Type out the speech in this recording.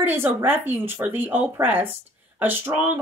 Is a refuge for the oppressed, a strong